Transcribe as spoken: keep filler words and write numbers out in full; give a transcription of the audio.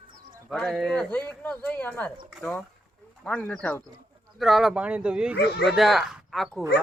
ભરે. જોઈએ કે ન જોઈએ અમારે? તો પાણી નથી આવતું મિત્રો. હાલો, પાણી તો વી ગયું બધા આખું.